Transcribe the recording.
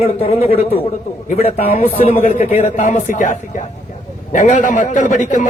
തുറന്നുകൊടുത്തു ഇവിടുത്തെ മുസ്ലിമുകൾക്ക് കയറി താമസിക്കാൻ. ഞങ്ങളുടെ മക്കൾ പഠിക്കുന്ന.